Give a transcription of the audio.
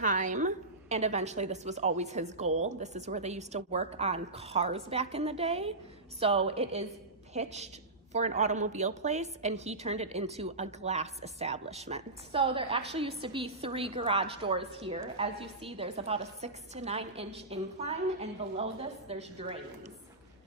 Time, and eventually this was always his goal. This is where they used to work on cars back in the day. So it is pitched for an automobile place, and he turned it into a glass establishment. So there actually used to be 3 garage doors here. As you see, there's about a 6 to 9 inch incline, and below this, there's drains.